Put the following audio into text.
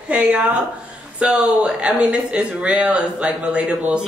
Hey y'all. So, I mean, this is real. It's like relatable.